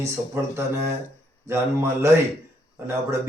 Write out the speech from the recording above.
સફળતાને ધ્યાનમાં લઈ અને આપણે.